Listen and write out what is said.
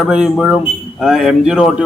പെയ്യുമ്പോഴും MG റോട്ടിൽ.